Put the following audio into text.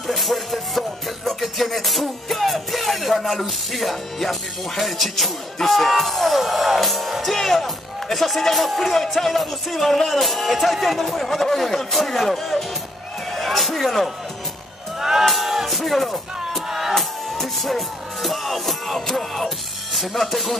Fuerte son, ¿qué es lo que tienes tú? ¿Qué tienes? Tengo a Ana Lucía y a mi mujer Chichul. Dice. Oh, yeah. Eso se llama freestyle abusivo, hermano. Está diciendo muy hijo de puta. Síguelo. Síguelo. Síguelo. Dice. Yo, si no te gusta.